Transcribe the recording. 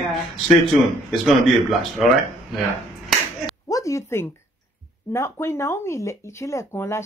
Stay tuned. It's going to be a blast, all right? Yeah. What do you think? Now, Queen Naomi Silekunola.